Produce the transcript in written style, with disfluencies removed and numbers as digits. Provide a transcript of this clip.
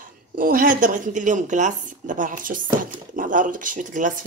وهذا بغيت ندير لهم glace. دابا عرفتوا الصهد ما داروا داك شوية glace.